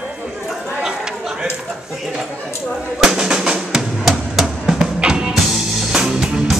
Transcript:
(no speech)